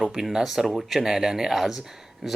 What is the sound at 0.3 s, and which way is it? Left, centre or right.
Speech, centre.